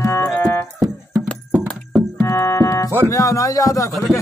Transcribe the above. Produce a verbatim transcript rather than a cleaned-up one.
बोल मैं ना याद है खुल के।